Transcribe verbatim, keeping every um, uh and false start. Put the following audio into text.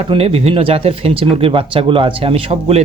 কার্টুনে বিভিন্ন জাতের ফেন্সি মুরগির বাচ্চাগুলো আছে, আমি সবগুলো।